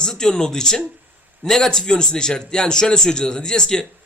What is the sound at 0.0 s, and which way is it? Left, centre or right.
A man's voice, centre.